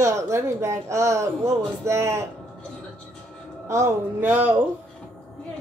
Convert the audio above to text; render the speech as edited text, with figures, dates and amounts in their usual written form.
Let me back up. What was that? Oh no.